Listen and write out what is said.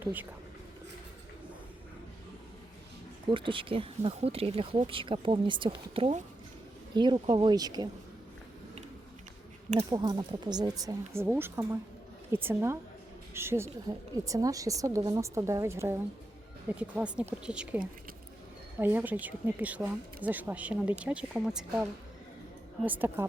Штучка. Курточки на хутрі для хлопчика, повністю хутро і рукавички. Непогана пропозиція з вушками. І ціна 699 гривень. Які класні куртячки. А я вже чуть не пішла. Зайшла ще на дитячі, кому цікаво. Ось така.